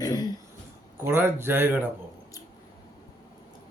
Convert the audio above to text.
করার জায়গাটা পাবো।